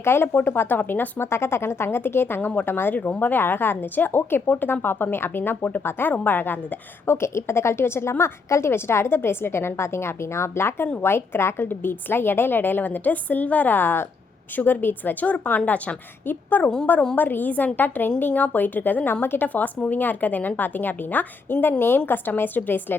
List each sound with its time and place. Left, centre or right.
0.0 s a woman's voice: left
5.4 s a woman's voice: left
7.1 s a woman's voice: left
8.2 s a woman's voice: left
8.7 s a woman's voice: left
15.2 s a woman's voice: left